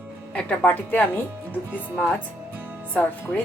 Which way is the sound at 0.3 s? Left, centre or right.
Left.